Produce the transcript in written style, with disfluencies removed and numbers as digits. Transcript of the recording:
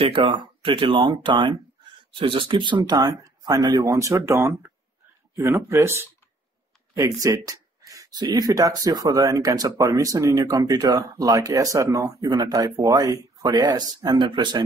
Take a pretty long time, so just give some time. Finally, once you're done, you're gonna press exit. So if it asks you for any kinds of permission in your computer, like yes or no, you're gonna type Y for yes and then press enter.